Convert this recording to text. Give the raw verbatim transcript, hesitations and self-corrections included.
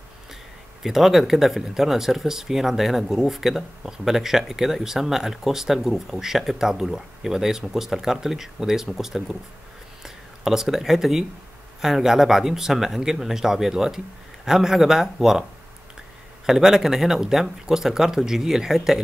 بيتواجد كده في ال internal surface في هنا عندنا هنا groove كده، واخد بالك، شق كده يسمى ال costal groove أو الشق بتاع الضلوع. يبقى ده اسمه costal cartilage وده اسمه costal groove. خلاص كده، الحتة دي هنرجع لها بعدين، تسمى angle، مالناش دعوه بيها دلوقتي. اهم حاجة بقى ورا، خلي بالك أنا هنا قدام ال costal cartilage دي الحتة.